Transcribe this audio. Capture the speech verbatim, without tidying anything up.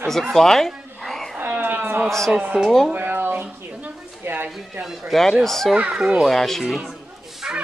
Does it fly? Oh, that's so cool. Well, yeah, you've done a great That is so cool, Ashy.